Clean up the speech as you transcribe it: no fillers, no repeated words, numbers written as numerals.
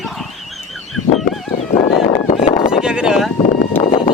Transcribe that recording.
তুই কে?